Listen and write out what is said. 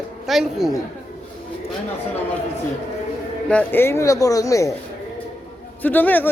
তাইন কই? না, এই হলো বড় মেয়ে, ছোট মেয়ে।